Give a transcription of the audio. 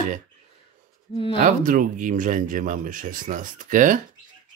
No. A w drugim rzędzie mamy 16.